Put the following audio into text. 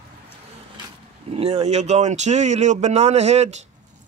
Now you're going too, you little banana head.